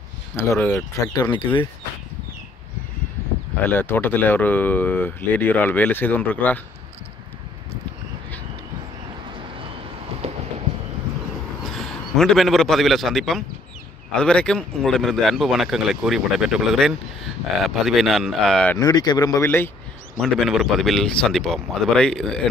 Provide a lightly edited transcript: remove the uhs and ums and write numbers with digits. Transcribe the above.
நல்ல ஒரு டிராக்டர் நிற்குது. அதில் தோட்டத்தில் ஒரு லேடி ஒரு ஆள் வேலை செய்து கொண்டிருக்கிறா. மீண்டும் என்ன ஒரு பதிவில் சந்திப்போம். அதுவரைக்கும் உங்களிடமிருந்து அன்பு வணக்கங்களை கூறி விடைபெற்றுக் கொள்கிறேன். பதிவை நான் நீடிக்க விரும்பவில்லை. மீண்டும் என்ன ஒரு பதிவில் சந்திப்போம். அதுவரை.